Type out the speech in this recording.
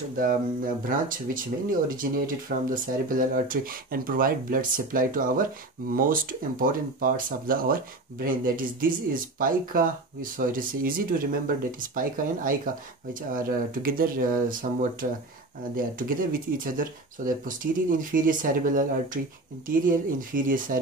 The branch which mainly originated from the cerebellar artery and provide blood supply to our most important parts of our brain. That is, this is PICA. So it is easy to remember that is PICA and AICA, which are together somewhat they are together with each other. So the posterior inferior cerebellar artery, anterior inferior